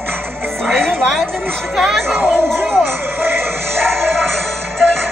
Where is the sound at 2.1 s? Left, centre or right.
Right.